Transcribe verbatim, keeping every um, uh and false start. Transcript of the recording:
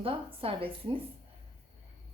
Serbestsiniz.